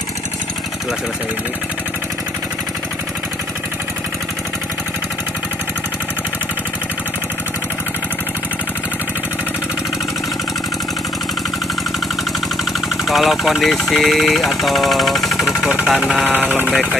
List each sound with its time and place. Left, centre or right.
13.1 s speech: centre
16.3 s speech: left